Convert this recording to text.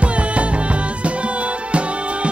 Where has love gone?